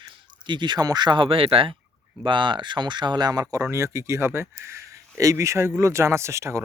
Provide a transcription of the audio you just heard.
কি কি সমস্যা হবে এটা, বা সমস্যা হলে আমার করণীয় কি কি হবে, এই বিষয়গুলো জানার চেষ্টা করুন।